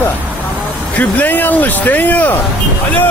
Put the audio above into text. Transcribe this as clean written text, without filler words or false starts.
Küblen yanlış deniyor. Alo.